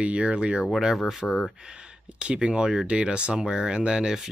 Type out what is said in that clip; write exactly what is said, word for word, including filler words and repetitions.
Yearly, or whatever for keeping all your data somewhere. And then if